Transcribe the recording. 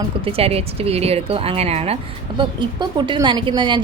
കുത്തിച്ചാരി വെച്ചിട്ട് വീഡിയോ എടുക്കും, അങ്ങനെയാണ്. അപ്പം ഇപ്പോൾ പുട്ടിന് നനയ്ക്കുന്നത് ഞാൻ.